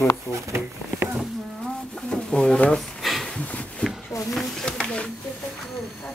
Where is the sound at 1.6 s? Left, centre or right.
Centre.